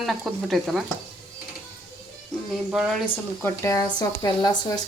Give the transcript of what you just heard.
ಅನ್ನ ಕುದ್ಬಿಟ್ಟೈತಲ್ಲ, ಇಲ್ಲಿ ಬೆಳ್ಳುಳ್ಳಿ ಸುಲಿದು ಕೊಟ್ಟೆ, ಸೊಪ್ಪೆಲ್ಲ ಸೋಸಿ.